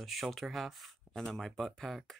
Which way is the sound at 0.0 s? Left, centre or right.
Centre.